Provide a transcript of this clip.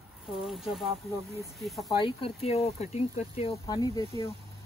तो जब आप लोग इसकी सफाई करते हो, कटिंग करते हो, पानी देते हो।